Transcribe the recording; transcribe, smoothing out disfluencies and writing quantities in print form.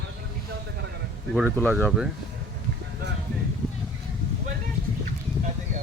গড়ে তোলা যাবে।